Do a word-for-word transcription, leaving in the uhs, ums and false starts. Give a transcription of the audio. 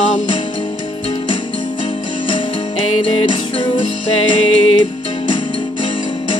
Ain't it truth, babe?